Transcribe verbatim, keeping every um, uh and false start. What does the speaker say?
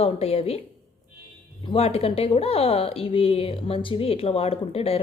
ఉంటాయి అవి. వాటికంటే కూడా ఇవి మంచివి ఇట్లా వాడుకుంటే డైరెక్ట్.